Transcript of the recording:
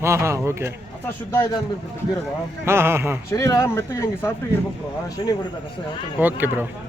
ಹಾಂ ಹಾಂ ಓಕೆ. ಹಸ ಶುದ್ಧ ಇದೆ ಅಂದ್ಬಿಟ್ಟು ತೆಗ್ದಿರೋದು. ಹಾಂ ಹಾಂ ಹಾಂ ಶರೀರ ಮೆತ್ತಗೆ ಹಿಂಗೆ ಸಾಫ್ಟ್ ಇರ್ಬೇಕು ಬ್ರೋ. ಶನಿ ಹೊಡಿಬೇಕು ಹಸ ಯಾವತ್ತೂ. Okay bro.